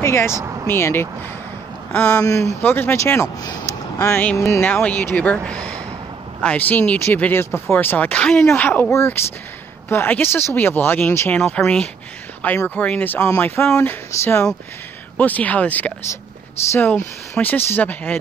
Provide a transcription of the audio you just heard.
Hey guys, me Andy. Welcome to my channel. I'm now a YouTuber. I've seen YouTube videos before, so I kind of know how it works, but I guess this will be a vlogging channel for me. I'm recording this on my phone, so we'll see how this goes. So, my sister's up ahead.